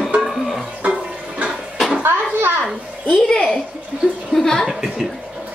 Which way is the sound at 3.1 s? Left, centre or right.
Centre.